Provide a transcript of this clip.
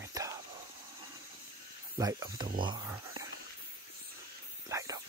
Light of the world. Light of